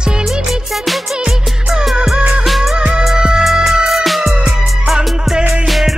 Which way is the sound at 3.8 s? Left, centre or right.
Centre.